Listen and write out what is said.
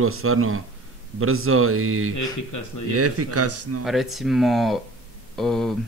Stvarno brzo i efikasno. Efikasno. A recimo,